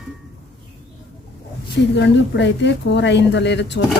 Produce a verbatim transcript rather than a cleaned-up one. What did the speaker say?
ఇదిగోండి, ఇప్పుడైతే కూర అయిందో లేదో చూద్దాం.